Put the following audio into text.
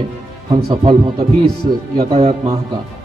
हम सफल हों, तभी इस यातायात माह का।